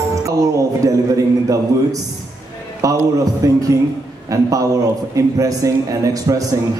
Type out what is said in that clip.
Power of delivering the words, power of thinking, and power of impressing and expressing.